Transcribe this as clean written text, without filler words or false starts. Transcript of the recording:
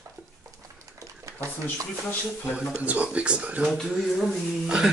Hast du eine Sprühflasche? Vielleicht machen wir so am Wichsen, Alter. What do you mean?